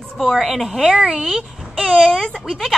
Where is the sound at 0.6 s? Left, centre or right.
Centre.